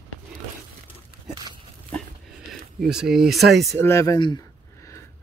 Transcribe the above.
Use a size 11.